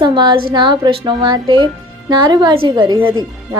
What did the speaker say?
સમાજના પ્રશ્નો માટે નારેબાજી કરી હતી.